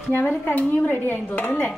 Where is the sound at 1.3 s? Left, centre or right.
Left.